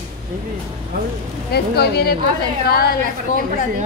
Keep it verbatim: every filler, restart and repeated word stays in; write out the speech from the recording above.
Es que hoy viene concentrada en las compras.